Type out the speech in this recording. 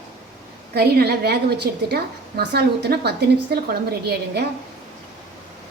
கறி நல்லா வேக வச்சு எடுத்துட்டா மசாலா ஊற்றினா 10 நிமிஷத்தில் குழம்பு ரெடி ஆகிடுங்க.